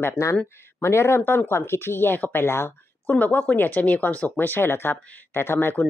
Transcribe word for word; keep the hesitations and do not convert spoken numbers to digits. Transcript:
แบบนั้น มันได้เริ่มต้นความคิดที่แย่เข้าไปแล้ว คุณบอกว่าคุณอยากจะมีความสุขไม่ใช่เหรอครับ แต่ทำไมคุณ